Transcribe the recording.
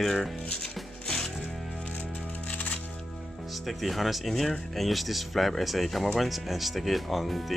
Stick the harness in here and use this flap as a counterbalance and stick it on